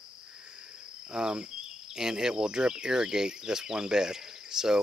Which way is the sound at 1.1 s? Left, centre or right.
Centre.